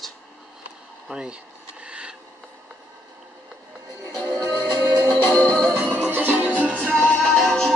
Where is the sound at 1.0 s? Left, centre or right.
Centre.